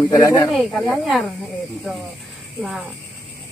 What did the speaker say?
Kalianyar. Kalianyar itu. Nah,